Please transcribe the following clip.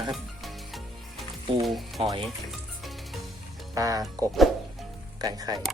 นะครับ ปูหอย ปลากบ ไก่ไข่